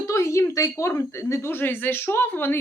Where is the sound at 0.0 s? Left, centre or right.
Left.